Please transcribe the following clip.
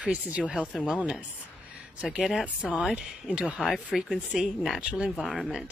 Increases your health and wellness. So get outside into a high frequency natural environment.